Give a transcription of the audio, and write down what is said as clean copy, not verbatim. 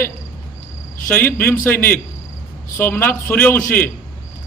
शहीद भीमसैनिक सोमनाथ सूर्यवंशी.